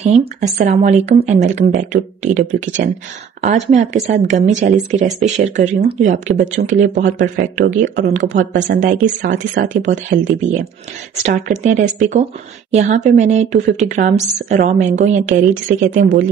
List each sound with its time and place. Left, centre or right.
0.0 s speech: right
9.3 s speech: right
9.8 s speech: right
11.2 s speech: right